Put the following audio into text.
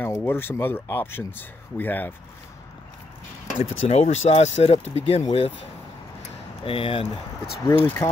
Now, what are some other options we have? If it's an oversized setup to begin with, and it's really